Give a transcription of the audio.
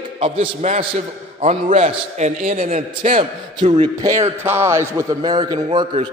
Of this massive unrest and in an attempt to repair ties with American workers,